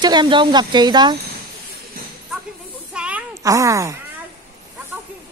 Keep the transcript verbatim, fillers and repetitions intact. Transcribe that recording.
Trước em đâu không gặp chị ta? Có khi đi buổi sáng. À. À, có khi.